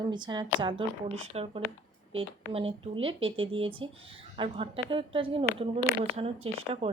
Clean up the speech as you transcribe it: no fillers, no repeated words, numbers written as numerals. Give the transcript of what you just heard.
বিছানার চাদর পরিষ্কার করে মানে তুলে পেতে দিয়েছি। আর ঘরটাকেও একটু আজকে নতুন করে গোছানোর চেষ্টা।